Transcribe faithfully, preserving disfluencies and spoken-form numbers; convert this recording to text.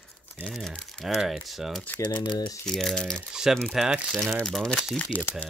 Yeah. All right, so let's get into this. You got our seven packs and our bonus sepia pack.